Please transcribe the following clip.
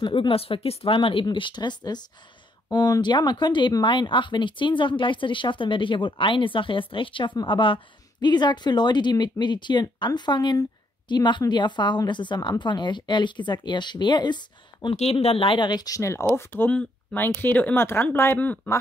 Man irgendwas vergisst, weil man eben gestresst ist. Und ja, man könnte eben meinen, ach, wenn ich 10 Sachen gleichzeitig schaffe, dann werde ich ja wohl eine Sache erst recht schaffen. Aber wie gesagt, für Leute, die mit Meditieren anfangen, die machen die Erfahrung, dass es am Anfang ehrlich gesagt eher schwer ist und geben dann leider recht schnell auf. Drum mein Credo: immer dranbleiben,